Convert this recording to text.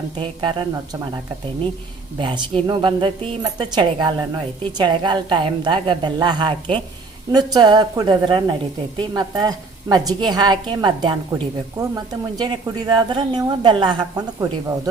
ಅಂತ ಹೇಳ್ಕಾರ ನುಚ್ಚು ಮಾಡಾಕತ್ತೇನಿ. ಬ್ಯಾಸ್ಗಿನೂ ಬಂದೈತಿ ಮತ್ತು ಚಳಿಗಾಲನೂ ಐತಿ. ಚಳಿಗಾಲ ಟೈಮ್ದಾಗ ಬೆಲ್ಲ ಹಾಕಿ ನುಚ್ಚು ಕುಡಿದ್ರೆ ನಡಿತೈತಿ. ಮತ್ತು ಮಜ್ಜಿಗೆ ಹಾಕಿ ಮಧ್ಯಾಹ್ನ ಕುಡಿಬೇಕು. ಮತ್ತು ಮುಂಜಾನೆ ಕುಡಿದಾದ್ರೆ ನೀವು ಬೆಲ್ಲ ಹಾಕ್ಕೊಂಡು ಕುಡಿಬೋದು.